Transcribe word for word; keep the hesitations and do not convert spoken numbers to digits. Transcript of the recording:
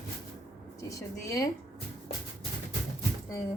Tissue দিয়ে।